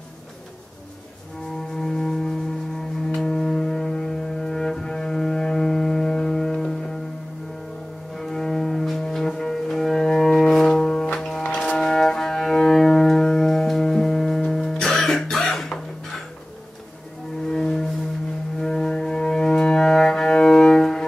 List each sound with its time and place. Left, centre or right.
1.7 s music: centre
8.1 s cello: centre
11.1 s music: centre
11.4 s music: centre
11.8 s music: centre
17.5 s music: centre